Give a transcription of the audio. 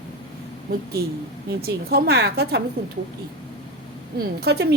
เมื่อกี้จริงๆ เข้ามาก็ทำให้คุณทุกข์อีก เขาจะมี